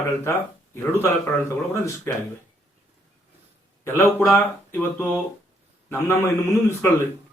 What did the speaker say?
ಆಡಳಿತ, ಎರಡು ತಾಲೂಕು ಆಡಳಿತಗಳು ಕೂಡ ನಿಷ್ಕ್ರಿಯ ಆಗಿವೆ. ಎಲ್ಲವೂ ಕೂಡ ಇವತ್ತು ನಮ್ಮ ನಮ್ಮ ಇನ್ನು ಮುಂದಿನ ದಿವಸಗಳಲ್ಲಿ.